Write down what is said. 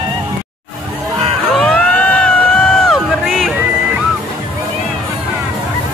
Ngeri.